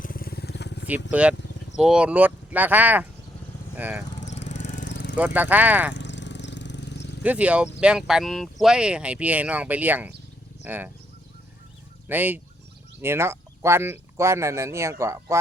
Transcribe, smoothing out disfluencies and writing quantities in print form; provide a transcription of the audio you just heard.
สิเปิดโปรลดราคา ลดราคา คือสิเอาแบ่งปันควายให้พี่ให้น้องไปเลี้ยง ใน นี่เนาะ ก่อนนั่นน่ะ อิหยังเกาะ ก่